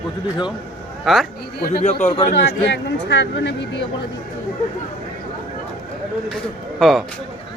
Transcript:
কচুরি খেলাম। আর কচুরি আর তরকারি, মিষ্টি। একদম ছাড়বে না ভিডিও, বলে দিচ্ছি। হ্যাঁ।